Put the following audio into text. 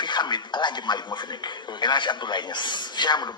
Fi xam it Alaaji Malick moo fi nekk. El Hadj Abdoulaye Niass, Cheikh Amadou.